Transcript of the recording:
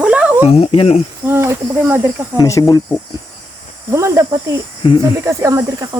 Wala oh. Oo, yan oh. Oh, ito ba kay Mother Cacao? May sibol po. Gumanda pati. Sabi kasi ang Mother Cacao.